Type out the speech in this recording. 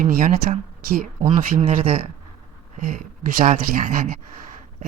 Yöneten ki onun filmleri de güzeldir yani hani.